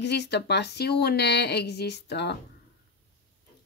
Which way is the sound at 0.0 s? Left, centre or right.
Left.